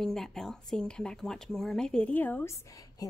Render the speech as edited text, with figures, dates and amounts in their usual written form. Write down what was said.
Ring that bell so you can come back and watch more of my videos. Hit